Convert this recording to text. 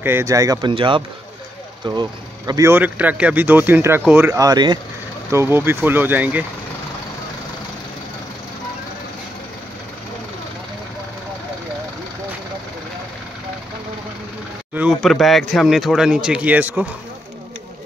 ये जाएगा पंजाब। तो अभी और एक ट्रक है, अभी 2-3 ट्रक और आ रहे हैं तो वो भी फुल हो जाएंगे। तो ऊपर बैग थे, हमने थोड़ा नीचे किया इसको।